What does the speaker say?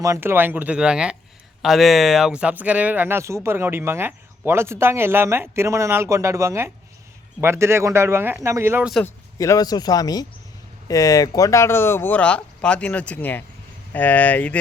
வருமானத்தில் வாங்கி கொடுத்துருக்குறாங்க. அது அவங்க சப்ஸ்கிரைபர் அண்ணா சூப்பருங்க அப்படிம்பாங்க. உழைச்சி தாங்க எல்லாமே. திருமண நாள் கொண்டாடுவாங்க, பர்த்டே கொண்டாடுவாங்க. நம்ம இளவரச சுவாமி கொண்டாடுறது பூரா பார்த்தீங்கன்னு வச்சுக்கோங்க. இது.